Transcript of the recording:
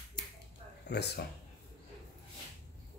Olha só.